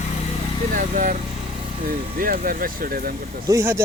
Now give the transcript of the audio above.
3000, 2200 টাকা দাম করতেছে। 2000।